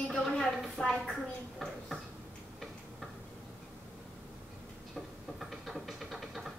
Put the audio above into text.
You don't have 5 creepers.